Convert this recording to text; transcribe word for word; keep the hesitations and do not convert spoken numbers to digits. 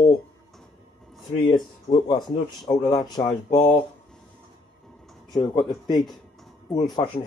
Three eighths Whitworth nuts out of that size bar. So you've got the big old-fashioned.